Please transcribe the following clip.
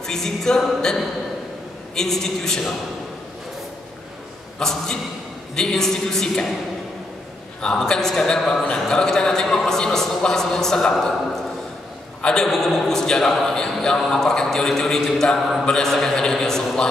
Fizikal dan institusional. Masjid diinstitusikan. Bukan sekadar bangunan. Kalau kita nak tengok Masjid Rasulullah SAW tu, ada buku-buku sejarah ya, yang memaparkan teori-teori tentang berdasarkan hadis-hadis Rasulullah.